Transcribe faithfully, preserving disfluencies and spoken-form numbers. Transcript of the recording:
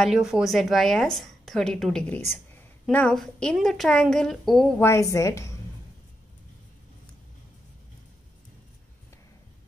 Value of O Z Y as thirty-two degrees. Now in the triangle O Y Z,